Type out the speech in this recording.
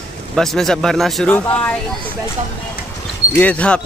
बस में सब भरना शुरू। ये था।